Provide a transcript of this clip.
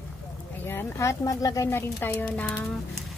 Ayan, at maglagay na rin tayo ng